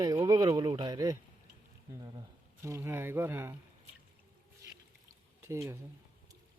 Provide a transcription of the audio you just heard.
ওবে করে বলে উঠায় রে। হ্যাঁ, একবার, হ্যাঁ, ঠিক আছে।